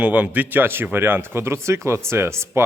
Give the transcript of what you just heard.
Вам дитячий варіант квадроцикла, це Spark.